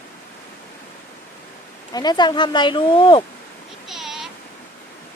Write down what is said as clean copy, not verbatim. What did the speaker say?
ไอ้น่าจังทำอะไรลูก